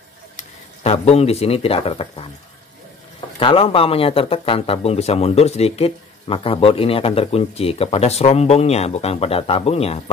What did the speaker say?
Tabung di sini tidak tertekan. Kalau umpamanya tertekan, tabung bisa mundur sedikit, maka baut ini akan terkunci kepada serombongnya, bukan pada tabungnya.